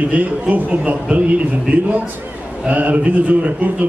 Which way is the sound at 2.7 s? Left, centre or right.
Right.